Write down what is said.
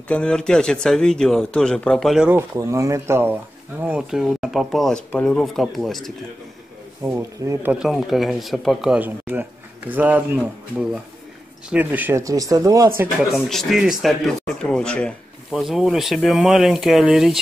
Конвертячится видео тоже про полировку, но металла. Ну вот и попалась полировка пластика. Вот, и потом, как говорится, покажем. Уже заодно было. Следующая 320, потом 400, 500 и прочее. Позволю себе маленькое лирическое.